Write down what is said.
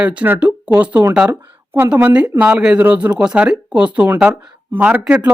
వచ్చినట్టు కోస్తూ ఉంటారు. కొంతమంది 4-5 రోజులకోసారి కోస్తూ ఉంటారు. మార్కెట్లో.